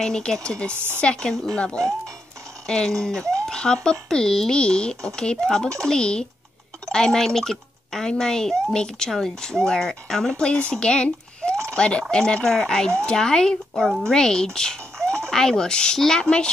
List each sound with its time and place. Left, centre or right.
0.0 s speech: centre
0.7 s speech: right
1.0 s speech: centre
1.6 s speech: centre